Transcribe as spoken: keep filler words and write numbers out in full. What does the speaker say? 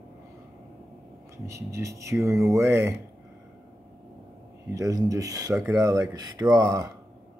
She's just chewing away. She doesn't just suck it out like a straw.